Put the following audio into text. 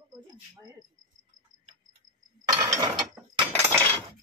嗰啲唔係。